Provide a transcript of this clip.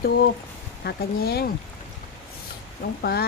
ตู่ผักกระแยง ลงไป